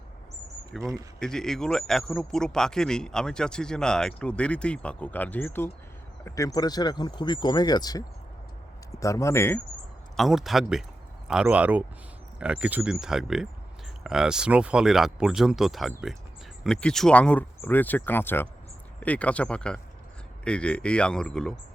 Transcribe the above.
এবং এই যে এগুলো এখনও পুরো পাকেনি, আমি চাচ্ছি যে না একটু দেরিতেই পাকুক। আর যেহেতু টেম্পারেচার এখন খুবই কমে গেছে, তার মানে আঙুর থাকবে, আরও কিছুদিন থাকবে, স্নোফলের আগ পর্যন্ত থাকবে। মানে কিছু আঙুর রয়েছে কাঁচা, এই কাঁচা পাকা, এই যে এই আঙুরগুলো।